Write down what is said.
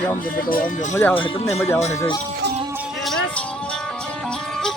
આમ જો બધો, આમ જો, મજા આવે છે, તમને મજા આવે છે જોઈ.